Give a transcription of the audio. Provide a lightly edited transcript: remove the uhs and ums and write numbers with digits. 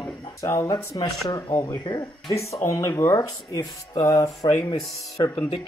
So let's measure over here. This only works if the frame is perpendicular.